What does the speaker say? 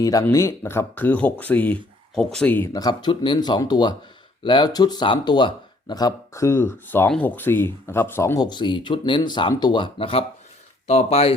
ดังนี้นะครับคือ 64 64นะครับชุดเน้น 2 ตัว แล้วชุด 3 ตัวนะครับคือ 264นะครับ264 ชุดเน้น 3 ตัวนะครับ ต่อไป